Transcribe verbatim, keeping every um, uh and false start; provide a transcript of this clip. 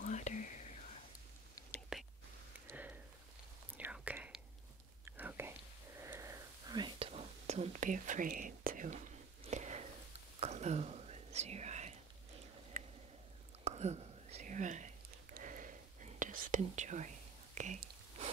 Water or anything? You're okay. Okay. Alright, well, don't be afraid to close your eyes. Close your eyes and just enjoy, okay?